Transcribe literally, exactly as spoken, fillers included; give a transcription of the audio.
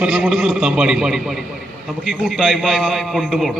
കൊണ്ട് നിർത്താൻ പാടില്ല. നമുക്ക് ഈ കൂട്ടായ്മ കൊണ്ടുപോകണം.